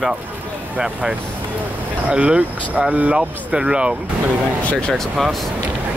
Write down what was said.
Up that place. A Luke's a lobster roll. What do you think? Shake Shack's a pass?